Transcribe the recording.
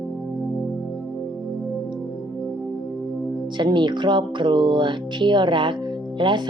ฉันมีครอบครัวที่รักและส